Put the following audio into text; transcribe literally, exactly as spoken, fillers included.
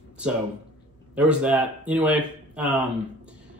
So there was that. Anyway, um,